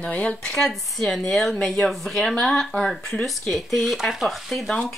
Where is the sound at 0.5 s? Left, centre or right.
Centre.